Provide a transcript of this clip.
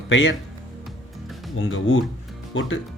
பெயர், உங்கள் ஊர் போட்டு.